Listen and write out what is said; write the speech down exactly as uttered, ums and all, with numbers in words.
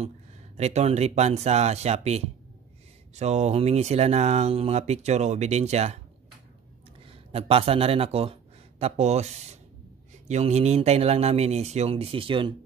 Return refund sa Shopee. So humingi sila ng mga picture o ebidensya. Nagpasa na rin ako. Tapos yung hinihintay na lang namin is yung decision.